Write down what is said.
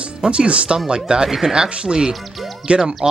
Once he's stunned like that, you can actually get him